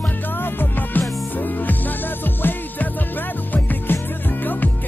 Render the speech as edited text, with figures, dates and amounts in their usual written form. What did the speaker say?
My God for my blessing. Now there's a way, there's a better way to get to the golden gate.